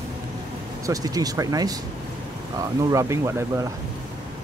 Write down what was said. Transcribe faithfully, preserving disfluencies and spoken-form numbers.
So stitching is quite nice. Uh, no rubbing, whatever lah.